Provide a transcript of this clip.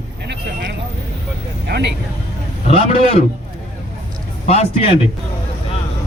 రాముడు గారు ఫాస్ట్ గా అండి.